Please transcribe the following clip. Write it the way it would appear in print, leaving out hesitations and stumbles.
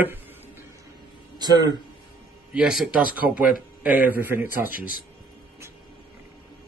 Two, yes, it does cobweb everything it touches.